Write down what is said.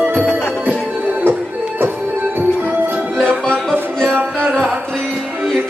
แล้วมาต้มยำนาราตรี